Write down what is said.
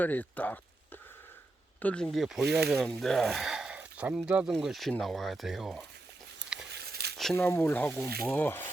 딱 떨어진 게 보여야 되는데 잠자던 것이 나와야 돼요. 취나물하고 뭐.